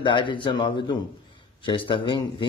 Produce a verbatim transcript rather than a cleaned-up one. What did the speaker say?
É dezenove do um. Já está